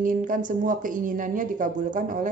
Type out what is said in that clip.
Menginginkan semua keinginannya dikabulkan oleh.